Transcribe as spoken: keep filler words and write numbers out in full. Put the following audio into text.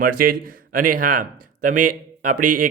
મળશે જ. અને હા, તમે આપણી એક.